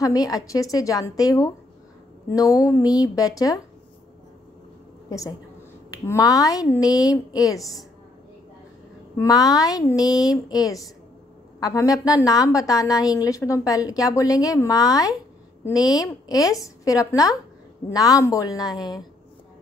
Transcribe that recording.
हमें अच्छे से जानते हो। Know me better. जैसे my name is, my name is. अब हमें अपना नाम बताना है इंग्लिश में, तो हम पहले क्या बोलेंगे? My name is, फिर अपना नाम बोलना है।